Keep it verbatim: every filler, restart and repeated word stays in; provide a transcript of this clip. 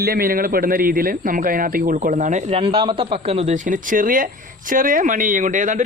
വലിയ മീനുകൾ പെടുന്ന രീതിയിൽ നമുക്ക് അതിനകത്തേക്ക് ഉൾക്കൊള്ളുന്നതാണ്. രണ്ടാമത്തെ പക്ക് എന്ന് ഉദ്ദേശിക്കുന്നത് ചെറിയ ചെറിയ മണി കൊണ്ട് ഏതാണ്ട്.